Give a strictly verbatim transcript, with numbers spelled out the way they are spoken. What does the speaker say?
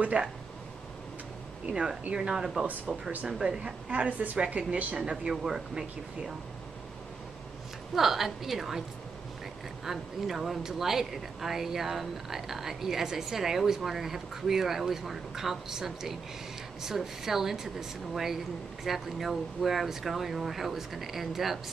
With that, you know, you're not a boastful person, but how does this recognition of your work make you feel? Well, I, you know, I, I, I'm, you know, I'm delighted. I, um, I, I, as I said, I always wanted to have a career. I always wanted to accomplish something. I sort of fell into this in a way. I didn't exactly know where I was going or how it was gonna end up.